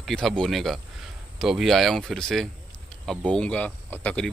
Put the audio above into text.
की था बोने का, तो अभी आया हूँ फिर से, अब बोऊँगा। और तकरीबन।